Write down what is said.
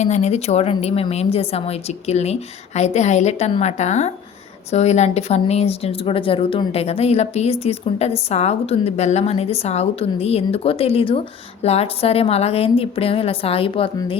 అనేది చూడండి మేము ఏం చేసామో ఈ చిక్కీల్ని అయితే హైలైట్ అనమాట. సో ఇలాంటి ఫన్నీ ఇన్సిడెంట్స్ కూడా జరుగుతూ ఉంటాయి కదా. ఇలా పీస్ తీసుకుంటే అది సాగుతుంది, బెల్లం అనేది సాగుతుంది, ఎందుకో తెలీదు. లాస్ట్ సారి ఏమో అలాగైంది, ఇప్పుడేమో ఇలా సాగిపోతుంది.